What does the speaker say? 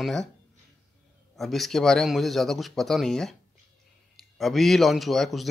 है। अभी इसके बारे में मुझे ज़्यादा कुछ पता नहीं है, अभी ही लॉन्च हुआ है कुछ दिन।